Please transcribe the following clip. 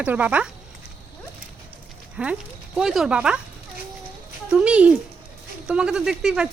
তোর বাবা? হ্যাঁ, কই তোর বাবা? তুমি? তোমাকে তো দেখতেই পাচ্ছি।